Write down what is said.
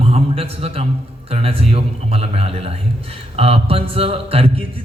महामंडळात सुद्धा काम करण्याचा योग आम्हाला मिळालेला आहे. आप्पांचं कारकिर्दी.